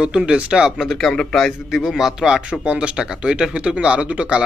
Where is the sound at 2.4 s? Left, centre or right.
Right.